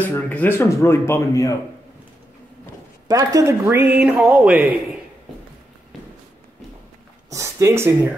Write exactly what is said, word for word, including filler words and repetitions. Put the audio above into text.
This room, because this room's really bumming me out. Back to the green hallway. Stinks in here.